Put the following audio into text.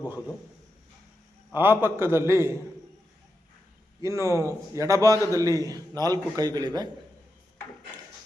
ಬಹುದು. ಆ ಪಕ್ಕದಲ್ಲಿ ಇನ್ನು ಎಡಭಾಗದಲ್ಲಿ ನಾಲ್ಕು ಕೈಗಳಿವೆ.